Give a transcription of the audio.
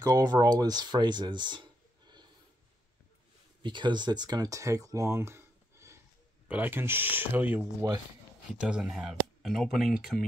Go over all his phrases because it's going to take long, but I can show you what he doesn't have. An opening.